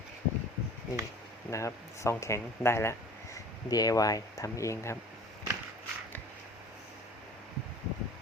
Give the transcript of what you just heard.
นี่นะครับซองแข็งได้แล้ว DIY ทำเองครับ